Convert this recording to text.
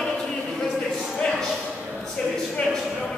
It to you because they switch. Say they switch. You don't.